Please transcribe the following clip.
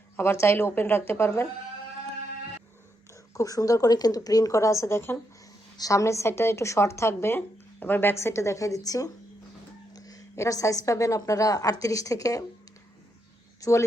আবার চাইলে ওপেন রাখতে পারবেন। খুব সুন্দর করে কিন্তু প্রিন্ট করা আছে দেখেন। সামনের সাইডটা একটু শর্ট থাকবে। এবার ব্যাক সাইডটা দেখাই দিচ্ছি। এটার সাইজ পাবেন আপনারা 38 থেকে 44।